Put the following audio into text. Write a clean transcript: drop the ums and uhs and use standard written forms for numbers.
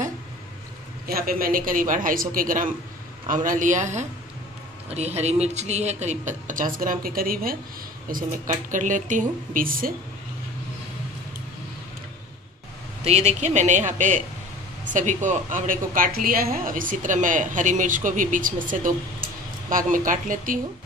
यहाँ पे मैंने करीब 250 के ग्राम आंवला लिया है और ये हरी मिर्च ली है, करीब 50 ग्राम के करीब है। इसे मैं कट कर लेती हूँ बीच से। तो ये देखिए, मैंने यहाँ पे सभी को आंवले को काट लिया है। अब इसी तरह मैं हरी मिर्च को भी बीच में से दो भाग में काट लेती हूँ।